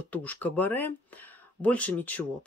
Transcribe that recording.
Тушь Кабаре. Больше ничего.